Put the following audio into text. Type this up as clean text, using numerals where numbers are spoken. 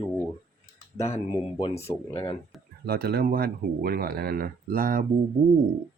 อยู่ ด้านมุมบนสูงแล้วกัน เราจะเริ่มวาดหูมันก่อนแล้วกันนะ ลาบูบู